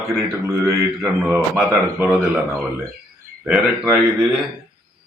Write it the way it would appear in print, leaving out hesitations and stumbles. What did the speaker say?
ಕಿರೀಟಗಳು ಇಟ್ಕೊಂಡು ಮಾತಾಡಕ್ ಬರೋದಿಲ್ಲ. ನಾವಲ್ಲಿ ಡೈರೆಕ್ಟರ್ ಆಗಿದ್ದೀವಿ.